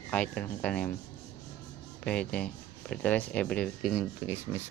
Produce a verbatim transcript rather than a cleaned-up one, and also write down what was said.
Kahit anong tanim, pwede. Fertilize every week din. Mismo.